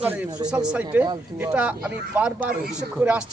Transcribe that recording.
Social সাইটে এটা আমি বারবার হিসেব করে আসছি।